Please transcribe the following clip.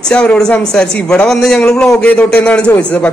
അവരോട് സംസാരിച്ച് ഇവിടെ വന്ന് ഞങ്ങൾ വ്ലോഗ് ചെയ്തോട്ടെ എന്നാണ് ചോദിച്ചത്.